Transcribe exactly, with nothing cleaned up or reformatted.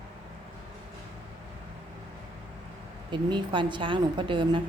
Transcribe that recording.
เป็นมีดควานช้างหลวงพ่อเดิมนะคะ